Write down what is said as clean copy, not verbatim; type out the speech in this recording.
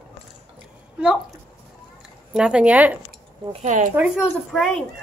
Nope. Nothing yet? Okay. What if it was a prank?